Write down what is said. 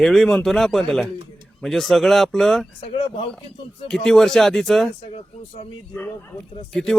हेळवी म्हणतो ना आपण त्याला, म्हणजे सगळं आपलं सगळं भावकी तुमचं. किती वर्ष आधीचं? सगळं कुळस्वामी, देव, गोत्र. किती?